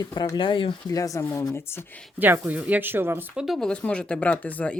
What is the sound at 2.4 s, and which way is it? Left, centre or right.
Speech, right.